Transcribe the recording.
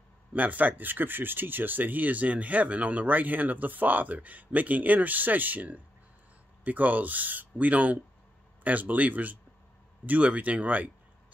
Matter of fact, the scriptures teach us that he is in heaven on the right hand of the Father, making intercession, because we don't, as believers, do everything right.